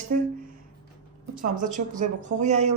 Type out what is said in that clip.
Mutfağımıza çok güzel bir koku yayıldı.